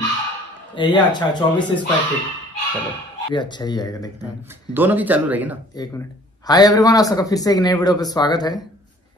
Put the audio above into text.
Area अच्छा, 24 square feet. चलो भी अच्छा ही आएगा, देखते हैं। दोनों की चालू रहेगी ना। एक minute. Hi everyone, आप सबका फिर से एक नए वीडियो पे स्वागत है।